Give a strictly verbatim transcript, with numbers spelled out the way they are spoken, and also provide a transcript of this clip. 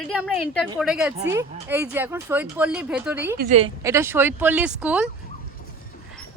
Already আমরা enter করে গেছি। এই যে এখন শহীদ পল্লীর ভেতরেই, এই যে এটা শহীদ পল্লী স্কুল।